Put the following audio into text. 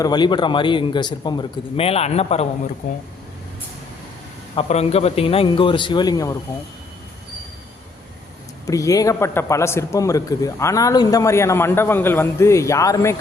வழிபடுற மாதிரி இங்கே சிற்பம் இருக்குது. மேலே அன்னப்பறவம் இருக்கும். அப்புறம் இங்கே பார்த்தீங்கன்னா இங்கே ஒரு சிவலிங்கம் இருக்கும். இப்படி ஏகப்பட்ட பல சிற்பம் இருக்குது. ஆனாலும் இந்த மாதிரியான மண்டபங்கள் வந்து யாருமே